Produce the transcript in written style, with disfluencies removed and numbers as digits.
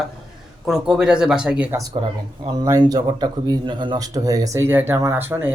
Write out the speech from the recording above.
কোনো কবিরাজের বাসায় গিয়ে কাজ করাবেন। অনলাইন জগৎটা খুবই নষ্ট হয়ে গেছে। এই যে এটা আমার আসন, এই।